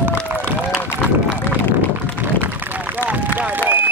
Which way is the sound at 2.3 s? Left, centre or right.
Right.